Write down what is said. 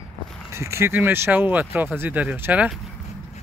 تیکت میشه و اطراف از این دریاچه را.